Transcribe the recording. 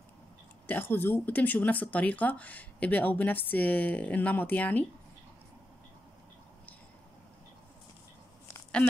تأخذوه وتمشوا بنفس الطريقة أو بنفس النمط يعني. أما.